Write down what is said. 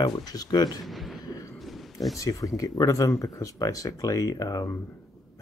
Which is good. Let's see if we can get rid of him, because basically